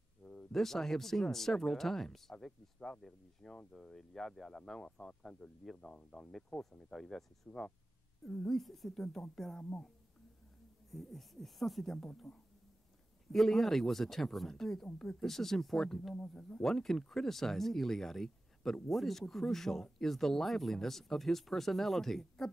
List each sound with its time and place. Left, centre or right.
0.2 s speech: centre
10.9 s speech: centre
16.2 s speech: left
16.6 s speech: centre